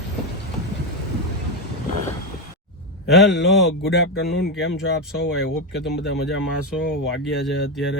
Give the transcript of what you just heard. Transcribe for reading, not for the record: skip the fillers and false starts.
Hello, good afternoon, કેમ છો આપ સૌ? I hope કે તમે બધા મજામાં હશો. વાગ્યા છે અત્યારે.